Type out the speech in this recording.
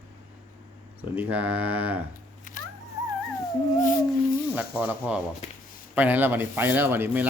สวัสดีค่ะ รักพ่อรักพ่อบอก ไปไหนแล้ววันนี้ไปแล้ววันนี้ไม่